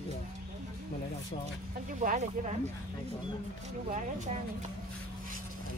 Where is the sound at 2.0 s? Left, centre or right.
Right.